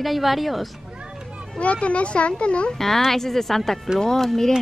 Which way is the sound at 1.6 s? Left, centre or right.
Left.